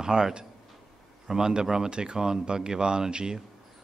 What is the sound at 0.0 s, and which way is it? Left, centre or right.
A man's voice, right.